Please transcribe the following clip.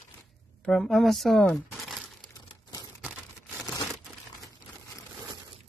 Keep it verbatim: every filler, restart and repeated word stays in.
From Amazon.